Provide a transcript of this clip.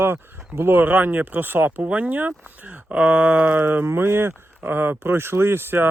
Було раннє просапування. Ми пройшлися.